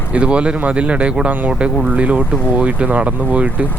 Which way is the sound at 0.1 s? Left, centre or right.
Centre.